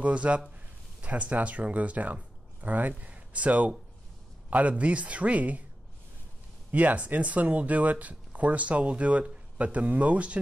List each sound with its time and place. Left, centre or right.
0.0 s speech: right
6.7 s speech: right